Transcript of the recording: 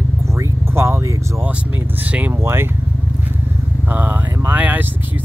Great quality exhaust made the same way. In my eyes, the Q.